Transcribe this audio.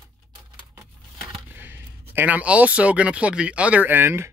And I'm also going to plug the other end